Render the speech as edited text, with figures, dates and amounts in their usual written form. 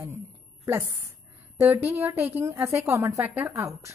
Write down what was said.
Plus 13 you are taking as a common factor out.